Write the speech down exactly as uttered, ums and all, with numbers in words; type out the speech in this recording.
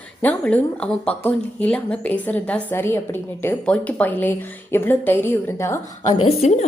நாமளும் அவன் பக்கம் இல்லாமல் பேசுறது தான் சரி அப்படின்னுட்டு, பொறுக்கி பயிலே, எவ்வளோ தைரியம் இருந்தா அந்த சிவனா.